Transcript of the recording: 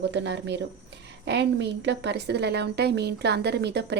మీరు. అండ్ మీ ఇంట్లో పరిస్థితులు ఎలా ఉంటాయి? మీ ఇంట్లో అందరూ మీతో